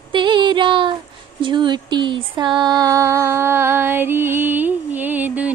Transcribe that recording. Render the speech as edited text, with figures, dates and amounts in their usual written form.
तेरा झूठी सारी ये।